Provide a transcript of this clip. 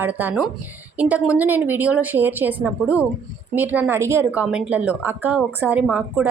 వాడతాను. ఇంతకుముందు నేను వీడియోలో షేర్ చేసినప్పుడు మీరు నన్ను అడిగారు కామెంట్లలో, అక్క ఒకసారి మాకు కూడా.